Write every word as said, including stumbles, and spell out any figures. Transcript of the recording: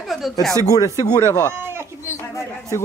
Meu Deus do céu. Segura, segura, vó. Ai, aqui pra segurar. Segura.